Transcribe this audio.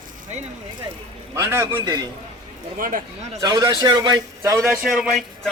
मांडा कोणतरी. 1400 रुपये, 1400 रुपये.